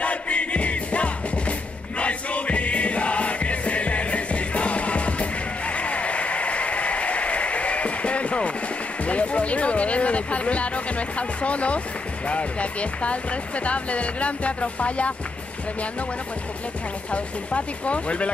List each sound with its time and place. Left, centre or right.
0.0 s music: left
12.3 s speech: left
17.1 s speech: left